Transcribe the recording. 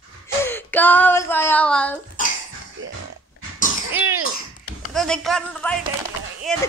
कहाँ फंसाया बस। तो दिक्कत। ये।